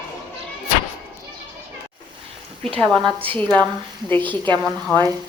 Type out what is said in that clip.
পিঠা বানাচ্ছিলাম, দেখি কেমন হয়।